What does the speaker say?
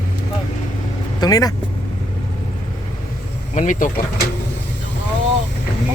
ตรงนี้นะ มันไม่ตกหรอ โอ้